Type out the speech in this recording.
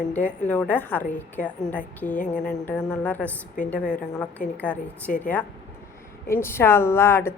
കമൻറ്റിലൂടെ അറിയിക്കുക. ഉണ്ടാക്കി എങ്ങനെ ഉണ്ട് എന്നുള്ള റെസിപ്പീന്റെ വിവരങ്ങളൊക്കെ എനിക്ക് അറിയിച്ചു തരിക. ഇൻഷാ അല്ലാ. അടുത്ത.